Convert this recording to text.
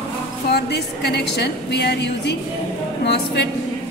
For this connection we are using MOSFET.